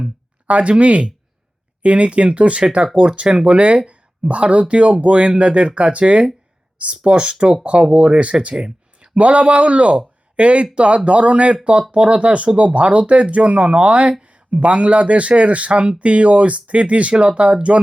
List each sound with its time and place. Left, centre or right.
0.0 s speech: right
2.8 s speech: right
7.0 s speech: right
7.6 s speech: right
9.1 s speech: right